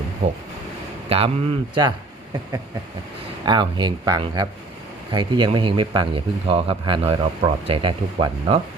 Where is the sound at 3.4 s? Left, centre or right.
Centre.